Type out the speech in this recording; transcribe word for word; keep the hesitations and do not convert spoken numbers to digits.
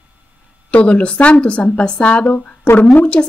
Todos los santos han pasado por muchas